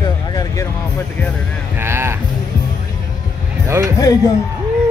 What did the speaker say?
I got to get them all put together now. Ah. There you go.